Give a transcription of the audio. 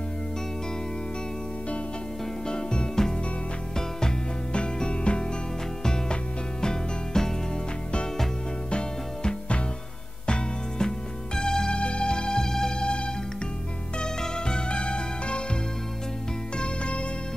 (no speech)